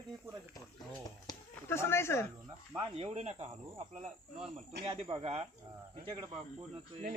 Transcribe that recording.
कोणाचे पोर? तसं नाही सर. मान एवढे नका हलू, आपल्याला नॉर्मल. तुम्ही आधी बघा, तिच्याकडे बघा कोणाचं.